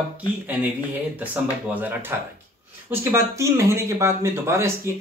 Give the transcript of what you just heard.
की NAV है दिसंबर 2018 की। उसके बाद 3 महीने के बाद में दोबारा इसकी